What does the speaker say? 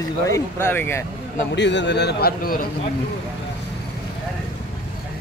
சூப்பரா இருக்குங்க. அந்த முடிவு தான் பார்த்து வரும்.